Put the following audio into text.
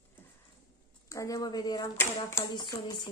Andiamo a vedere ancora quali sono i